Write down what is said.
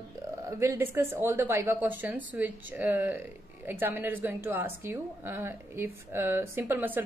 We'll discuss all the Viva questions which examiner is going to ask you if simple muscle.